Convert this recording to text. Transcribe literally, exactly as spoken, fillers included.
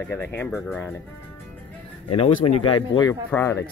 I got a hamburger on it. And always when you buy Boyer products,